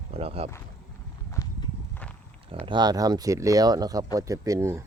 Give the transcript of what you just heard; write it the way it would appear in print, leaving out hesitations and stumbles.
นะครับ ถ้าทำเสร็จแล้วนะครับ ก็จะเป็น